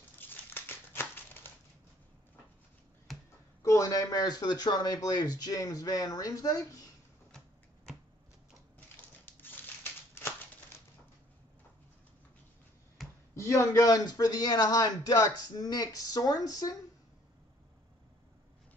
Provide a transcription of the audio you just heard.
Goalie Nightmares for the Toronto Maple Leafs, James Van Riemsdyk. Young Guns for the Anaheim Ducks, Nick Sorensen.